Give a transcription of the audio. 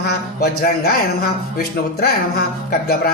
వజ్రాంగాయ నమః. విష్ణుపుత్రాయ నమః. ఖడ్గప్రా.